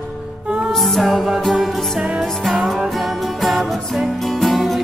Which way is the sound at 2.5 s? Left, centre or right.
Centre.